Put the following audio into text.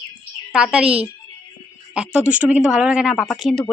তাড়াতাড়ি। এত দুষ্টুমি কিন্তু ভালো লাগে না, বাবা কিন্তু।